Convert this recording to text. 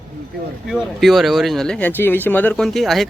Pure आहे, original आहे. हिची मदर कोणती आहे?